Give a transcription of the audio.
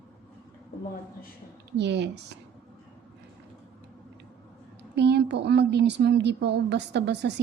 Umangat na siya. Yes. Ganyan po ako maglinis, ma'am. Di po ako basta-basta.